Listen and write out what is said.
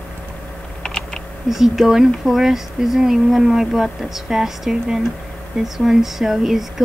Is he going for us? There's only one more bot that's faster than this one, so he is